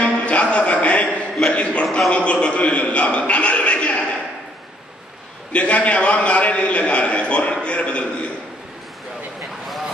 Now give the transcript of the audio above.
चाहता था कहें मैं चीज पढ़ता हूँ कुर्बतन इलल्लाह, अमल में क्या है? देखा कि अवाम नारे नहीं लगा रहे, फौरन घेर बदल दिया।